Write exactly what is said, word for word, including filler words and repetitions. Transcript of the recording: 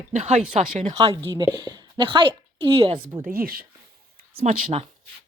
Нехай Саші, нехай Дімі, нехай І С буде, їж. Смачна.